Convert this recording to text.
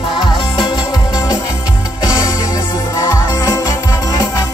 Paso, el que tiene su brazo.